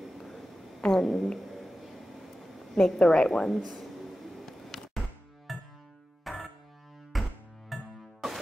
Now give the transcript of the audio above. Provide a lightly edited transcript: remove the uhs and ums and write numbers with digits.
and make the right ones.